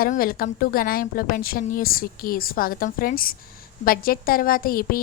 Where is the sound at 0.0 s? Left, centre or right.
Left.